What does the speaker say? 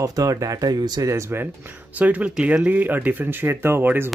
Of the data usage as well. So it will clearly differentiate the what is